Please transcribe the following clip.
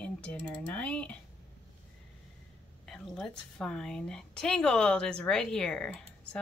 And dinner night. And let's find Tangled is right here. So